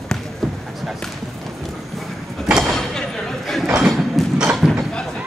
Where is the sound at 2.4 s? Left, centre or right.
Centre.